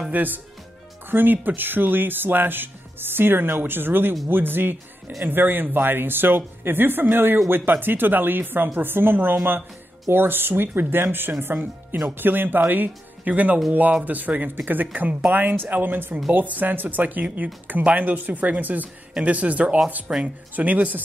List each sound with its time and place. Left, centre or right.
0.1 s speech: right
20.1 s speech: centre
20.5 s speech: right